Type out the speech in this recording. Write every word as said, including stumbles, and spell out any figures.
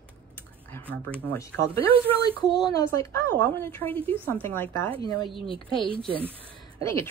I don't remember even what she called it, but it was really cool. And I was like, oh, I want to try to do something like that, you know, a unique page. And I think it